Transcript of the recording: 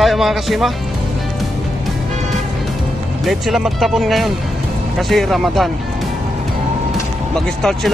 Tayo mga kasima. Late sila magtapon ngayon kasi Ramadan. Mag-start sila.